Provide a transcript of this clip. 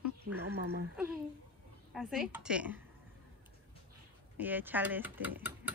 No, mamá. ¿Así? Sí. Y échale este.